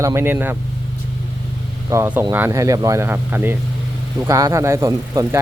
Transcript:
เราไม่เน้นนะครับ ก็ส่งงานให้เรียบร้อยนะครับคันนี้ ลูกค้าท่านใดสนใจ